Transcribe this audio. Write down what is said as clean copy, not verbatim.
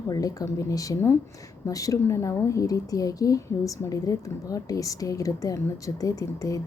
ಒಳ್ಳೆ ಕಾಂಬಿನೇಷನು. ಮಶ್ರೂಮ್ನ ನಾವು ಈ ರೀತಿಯಾಗಿ ಯೂಸ್ ಮಾಡಿದರೆ ತುಂಬ ಟೇಸ್ಟಿಯಾಗಿರುತ್ತೆ ಅನ್ನದ ಜೊತೆ ತಿಂತ.